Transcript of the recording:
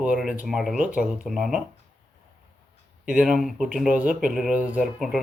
ఊరడించు మాటలు చదువుతున్నాను. ఈ దినం పుట్టినరోజు, పెళ్లి రోజు జరుపుకుంటున్న.